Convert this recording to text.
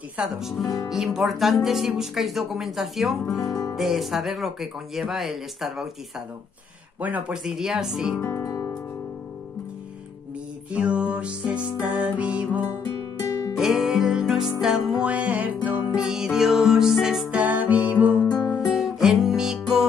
Bautizados. Importante si buscáis documentación de saber lo que conlleva el estar bautizado. Bueno, pues diría así. Mi Dios está vivo, Él no está muerto, mi Dios está vivo, en mi corazón.